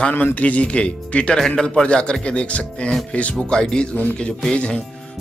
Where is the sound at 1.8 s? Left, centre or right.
Left.